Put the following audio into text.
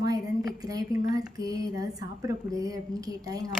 அம்மா ஏதாவது எனக்கு கிரேவிங்காக இருக்குது, ஏதாவது சாப்பிட கொடு அப்படின்னு கேட்டால் எங்கள்.